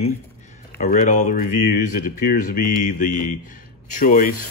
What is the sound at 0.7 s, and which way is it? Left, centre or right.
Speech, left.